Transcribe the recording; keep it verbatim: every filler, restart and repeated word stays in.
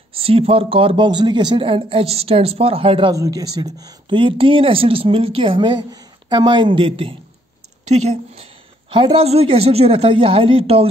C for carboxylic acid and H stands for hydrazoic acid। तो ये तीन acids मिलके हमें एमाइन देते हैं, ठीक है। हाइड्राजोइक एसिड जो रहता है ये हाईली टॉक्सिक।